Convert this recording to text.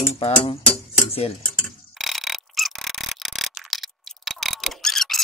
Pang sinsil.